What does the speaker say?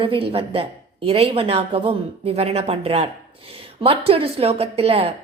வந்த இறைவனாகவும் விவரணை பண்றார். மற்றொரு ஸ்லோகத்துல